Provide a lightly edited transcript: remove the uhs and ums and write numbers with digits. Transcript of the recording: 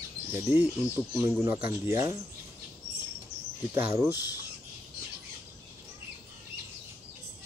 Jadi untuk menggunakan dia, kita harus